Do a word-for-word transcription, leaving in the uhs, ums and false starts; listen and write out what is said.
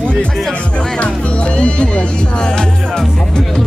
Cultura.